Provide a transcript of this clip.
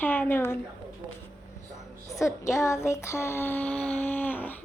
ท่านอน สุดยอดเลยค่ะ